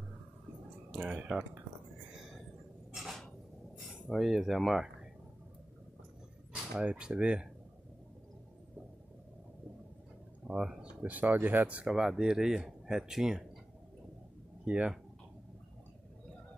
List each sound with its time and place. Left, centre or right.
1.1 s speech: centre
2.1 s a sound: centre
4.1 s speech: centre
6.5 s speech: centre
10.4 s speech: centre
11.0 s speech: centre
14.6 s speech: centre